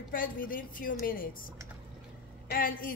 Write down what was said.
Prepared within few minutes, and it